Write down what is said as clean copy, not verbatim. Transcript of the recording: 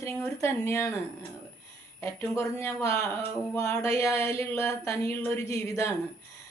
ഒരു തന്നെയാണ്. ഏറ്റവും കുറഞ്ഞ വാടകയായാലുള്ള തനിയുള്ളൊരു ജീവിതമാണ്.